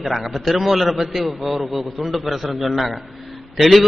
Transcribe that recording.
இப்ப திருமூலரை பத்தி ஒரு துண்டு பிரசுரம் சொன்னாங்க. தெளிவு.